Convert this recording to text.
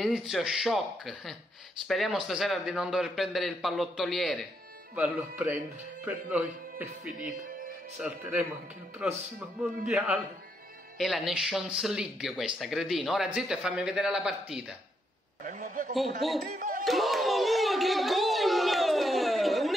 Inizio shock. Speriamo stasera di non dover prendere il pallottoliere. Vallo a prendere, per noi è finita. Salteremo anche il prossimo mondiale. È la Nations League questa, cretino. Ora zitto e fammi vedere la partita. Oh, oh. Mamma mia, che gol! Un